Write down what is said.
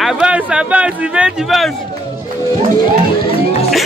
Avance, avance, vem, avance.